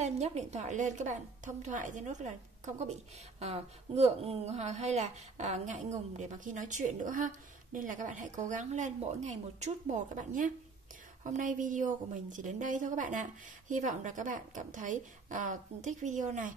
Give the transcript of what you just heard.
Nhấc điện thoại lên các bạn thông thoại cho nó là không có bị ngượng hay là ngại ngùng để mà khi nói chuyện nữa ha. Nên là các bạn hãy cố gắng lên mỗi ngày một chút một các bạn nhé. Hôm nay video của mình chỉ đến đây thôi các bạn ạ. Hy vọng là các bạn cảm thấy thích video này.